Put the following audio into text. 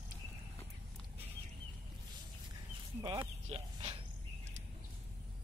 বাচ্চা।